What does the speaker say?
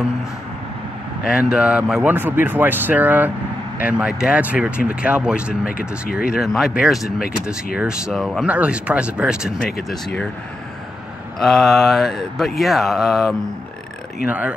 And my wonderful, beautiful wife, Sarah, and my dad's favorite team, the Cowboys, didn't make it this year either. And my Bears didn't make it this year, so I'm not really surprised the Bears didn't make it this year. But yeah, you know,